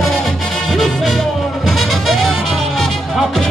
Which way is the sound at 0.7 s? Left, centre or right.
Centre.